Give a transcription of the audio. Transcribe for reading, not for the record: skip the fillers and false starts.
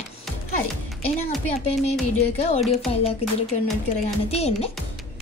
හරි. එහෙනම් අපි අපේ මේ වීඩියෝ එක ඔඩියෝ ෆයිල් එකක් විදිහට කන්වර්ට් කරගන්න තියෙන්නේ.